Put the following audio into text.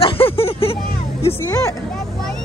You see it?